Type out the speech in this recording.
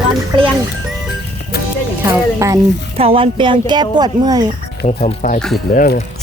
วันเปรียง เถาปัน เถาวันเปียงแก้ปวดเมื่อย ต้องทำป้ายติดแล้วนะ